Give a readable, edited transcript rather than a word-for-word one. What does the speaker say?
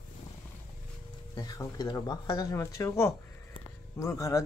네, 잠깐 기다려봐. 화장실만 치우고 물 갈아.